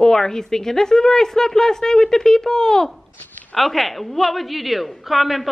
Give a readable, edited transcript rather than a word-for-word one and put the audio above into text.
Or he's thinking, this is where I slept last night with the people. Okay, what would you do? Comment